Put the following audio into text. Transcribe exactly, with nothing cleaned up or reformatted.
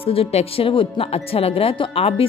इसका जो टेक्सचर है वो इतना अच्छा लग रहा है। तो आप भी।